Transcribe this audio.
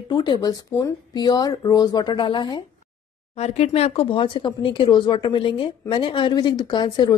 2 tablespoon pure rose water डाला है। Market में आपको बहुत से कंपनी के रोज़ वाटर मिलेंगे। मैंने आयुर्वेदिक दुकान से रोज़